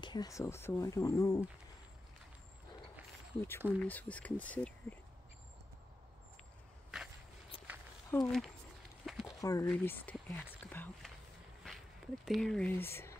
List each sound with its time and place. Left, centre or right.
0.0 s speech: centre
3.3 s speech: centre
6.9 s walk: centre
7.5 s walk: left
8.1 s speech: centre
9.0 s a sound: centre
9.4 s speech: centre
12.3 s speech: centre